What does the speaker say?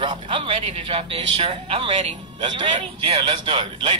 Drop it. I'm ready to drop it. You sure? I'm ready. You ready? Let's do it. Yeah, let's do it.